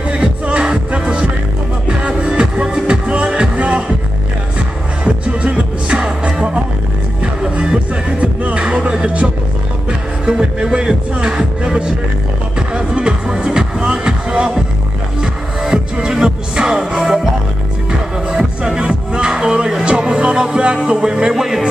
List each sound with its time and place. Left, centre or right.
0.1 s music: right
5.0 s music: right
15.6 s music: centre
18.3 s music: centre